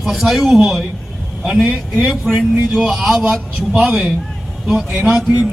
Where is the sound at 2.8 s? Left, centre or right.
Centre.